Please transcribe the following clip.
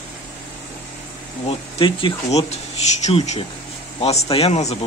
Вот этих вот щучек. Постоянно забываю.